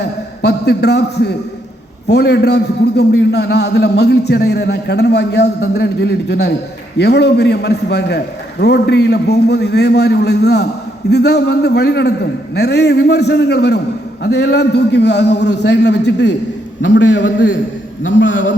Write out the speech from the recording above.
10 drops polio drops கொடுக்க முடியும்னா நான் அதில் மகிழ்ச்சி அடைகிறேன், நான் கடன் வாங்கியாவது தந்துறேன்னு சொல்லிட்டு சொன்னார். எவ்வளோ பெரிய மனசு பாருங்க. ரோட்டரியில் போகும்போது இதே மாதிரி உள்ளதுதான், இதுதான் வந்து வழி நடத்தும். நிறைய விமர்சனங்கள் வரும், அதையெல்லாம் தூக்கி ஒரு சைடில் வச்சுட்டு நம்முடைய வந்து நம்ம வந்து.